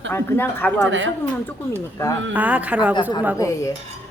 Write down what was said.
아, 그냥 가루하고 괜찮아요? 소금은 조금이니까. 아, 가루하고 아까 소금하고. 예, 예.